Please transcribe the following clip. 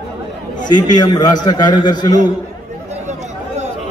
CPM రాష్ట్ర కార్యదర్శులు.